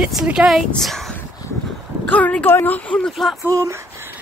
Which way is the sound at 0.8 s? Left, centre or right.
Centre.